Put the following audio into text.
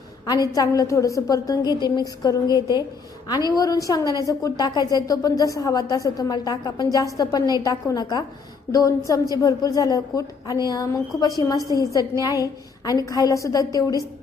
आणि चांगलं थोडंसं परतून घेते, मिक्स करून घेते. आणि वरून शेंगदाण्याचं कूट टाकायचं आहे, तो पण जसं हवा तसं तुम्हाला टाका, पण जास्त पण नाही टाकू नका. 2 चमचे भरपूर झालं कूट. आणि मग खूप अशी मस्त ही चटणी आहे आणि खायला सुद्धा तेवढीच.